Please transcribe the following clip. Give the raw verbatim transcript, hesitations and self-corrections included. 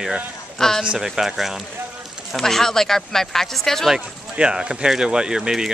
Your more Um, specific background. How many, How, like our my practice schedule? Like, yeah, compared to what you're maybe.